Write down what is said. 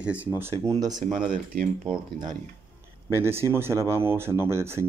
32ª semana del tiempo ordinario. Bendecimos y alabamos el nombre del Señor.